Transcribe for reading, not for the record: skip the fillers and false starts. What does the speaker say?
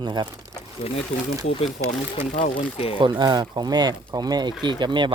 นะครับ ส่วนในถุงชมพูเป็นของคนเฒ่าคนแก่ คนของแม่เอกกี้กับแม่